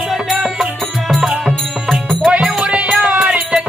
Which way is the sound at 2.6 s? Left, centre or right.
Right.